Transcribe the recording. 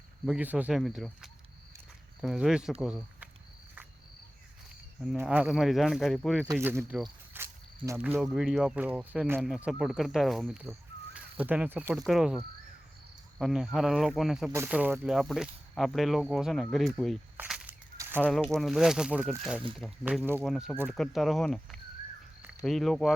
બગીચો છે મિત્રો, તમે જોઈ શકો છો. અને આ તમારી જાણકારી પૂરી થઈ ગઈ મિત્રો. અને બ્લોગ વિડીયો આપણો છે ને, એને સપોર્ટ કરતા રહો મિત્રો. બધાને સપોર્ટ કરો છો અને સારા લોકોને સપોર્ટ કરો એટલે આપણે લોકો છે ને ગરીબ હોય, સારા લોકોને બધા સપોર્ટ કરતા હોય મિત્રો. ગરીબ લોકોને સપોર્ટ કરતા રહો ને તો એ લોકો.